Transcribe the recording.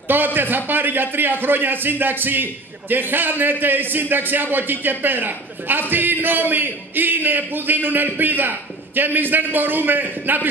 Τότε θα πάρει για 3 χρόνια σύνταξη και χάνεται η σύνταξη από εκεί και πέρα. Αυτοί οι νόμοι είναι που δίνουν ελπίδα και εμείς δεν μπορούμε να